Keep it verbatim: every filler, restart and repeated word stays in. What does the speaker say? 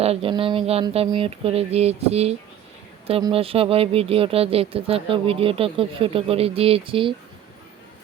তার জন্য আমি গানটা মিউট করে দিয়েছি। তোমরা সবাই ভিডিওটা দেখতে থাকো। ভিডিওটা খুব ছোট করে দিয়েছি।